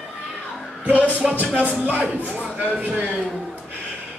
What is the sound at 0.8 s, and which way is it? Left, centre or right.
A man's voice, right.